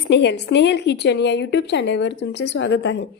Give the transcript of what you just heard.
Snehal Snehal kitchen या YouTube चॅनलवर तुमचे स्वागत आहे.